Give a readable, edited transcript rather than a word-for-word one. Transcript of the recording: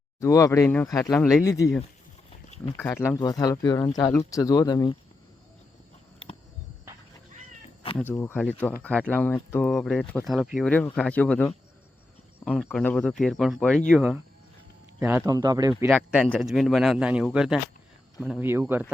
જુઓ, આપણે એને ખાટલામાં લઈ લીધી છે અને ખાટલામાં ચોથાલો ફેરવાનું ચાલુ જ છે. જુઓ તમે, જુઓ ખાલી. તો આ ખાટલામાં તો આપણે ચોથાલો ફેરવ્યો ખાસો બધો અને ઘણો બધો ફેર પણ પડી ગયો. હ, પહેલાં તો આમ તો આપણે ઊભી રાખતા ને જજમેન્ટ બનાવતા ને એવું કરતા, પણ હવે એવું કરતા.